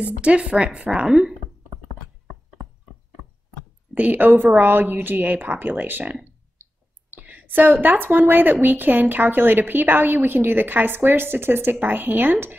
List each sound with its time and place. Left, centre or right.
0.0 s a woman's voice: right
3.9 s a woman's voice: right